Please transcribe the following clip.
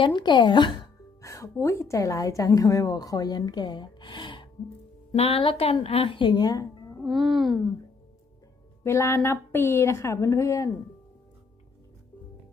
ยันแก่ อุ้ยใจร้ายจังทำไมบอกคอยันแก่ นานแล้วกันอะอย่างเงี้ย เวลานับปีนะคะเพื่อนๆ